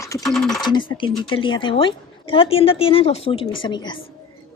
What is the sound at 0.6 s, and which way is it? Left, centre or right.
A woman's voice, centre.